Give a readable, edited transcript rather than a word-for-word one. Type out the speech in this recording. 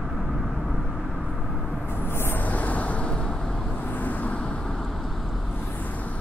(no speech)